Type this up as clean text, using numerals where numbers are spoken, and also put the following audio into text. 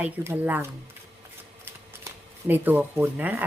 คือพลัง ในตัวคุณนะ